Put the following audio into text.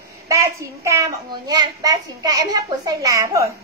39k mọi người nha, 39k em hết quần xanh lá rồi.